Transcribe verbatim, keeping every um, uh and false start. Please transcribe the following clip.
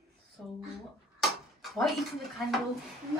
So, why are you eating the candle?